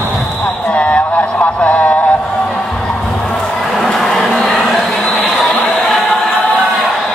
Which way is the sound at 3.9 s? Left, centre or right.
Centre.